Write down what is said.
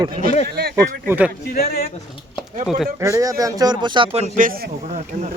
उठ, उतर उतर. हेडे या बेंचावर बसू आपण बेस.